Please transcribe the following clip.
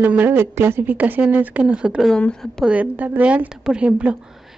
Número de clasificaciones que nosotros vamos a poder dar de alta. Por ejemplo,